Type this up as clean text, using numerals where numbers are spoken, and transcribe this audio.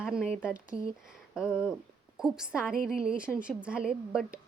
उदाहरणं येतात की खूप सारे रिलेशनशिप झाले, बट.